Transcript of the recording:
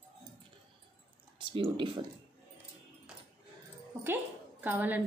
It's beautiful. Okay, కావాలంటే.